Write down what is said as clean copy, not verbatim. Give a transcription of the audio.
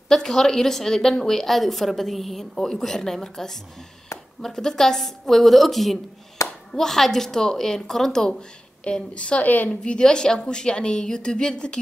Dadkii hore iila socday dhan way aaday u fara badan yihiin oo igu xirnay markaas. Marka dadkaas way wada og yihiin. Waxaa jirto koronto so videoyaashii aan ku yani YouTubeyada dadka.